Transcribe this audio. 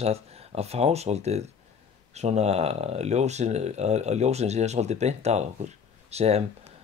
Að fá svolítið svona ljósin, að ljósin sé svolítið beint að okkur sem.